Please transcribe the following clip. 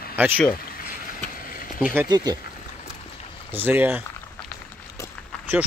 А чё? Не хотите? Зря. Чё ж.